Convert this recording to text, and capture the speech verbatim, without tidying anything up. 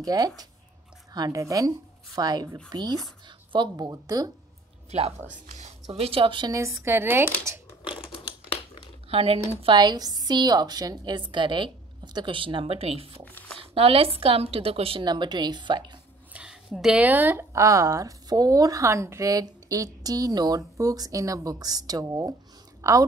Get hundred and five rupees for both the flowers. So which option is correct? hundred and five, C option is correct of the question number twenty-four. Now let's come to the question number twenty-five. There are four hundred eighty notebooks in a bookstore. Out